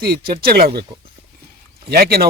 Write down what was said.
ಚರ್ಚೆಗಳಾಗಬೇಕು. ಯಾಕೆ ನಾವು